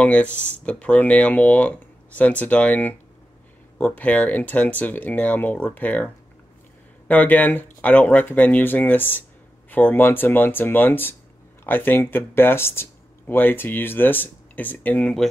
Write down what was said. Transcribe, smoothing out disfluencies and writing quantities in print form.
It's the Pronamel Sensodyne Repair Intensive Enamel Repair. Now again, I don't recommend using this for months and months and months. I think the best way to use this is in